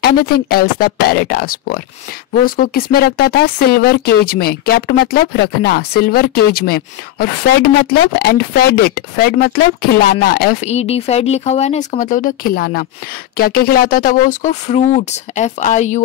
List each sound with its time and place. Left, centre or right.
0.3 s speech: left